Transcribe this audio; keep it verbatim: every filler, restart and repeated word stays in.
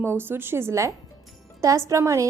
मौसूद शिजलाय. त्याचप्रमाणे.